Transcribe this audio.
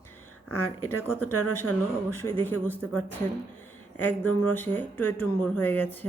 আর এটা কতটা রসালো অবশ্যই দেখে বুঝতে পারছেন, একদম রসে টইটুম্বুর হয়ে গেছে।